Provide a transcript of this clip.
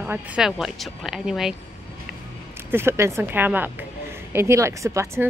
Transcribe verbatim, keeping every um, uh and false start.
I prefer white chocolate anyway. Just put Ben some caramel in. He likes the buttons.